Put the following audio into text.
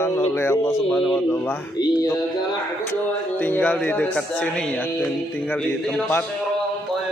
Oleh Allah Subhanahu wa Taala untuk tinggal di dekat sini ya, dan tinggal di tempat.